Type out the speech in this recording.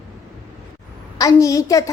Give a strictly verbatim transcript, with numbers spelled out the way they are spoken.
อันนี้จะ